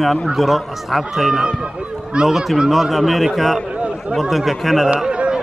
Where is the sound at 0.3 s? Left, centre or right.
Centre.